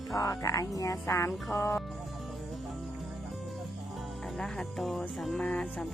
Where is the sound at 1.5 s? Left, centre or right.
Left.